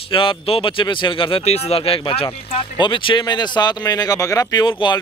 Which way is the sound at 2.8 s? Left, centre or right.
Left.